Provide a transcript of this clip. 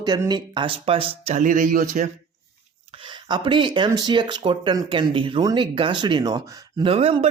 ની આસપાસ ચાલી રહ્યો છે. આપણી MCX cotton candy રૂની ગાંસડીનો નવેમ્બર.